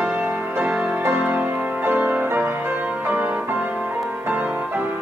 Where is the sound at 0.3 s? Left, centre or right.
Right.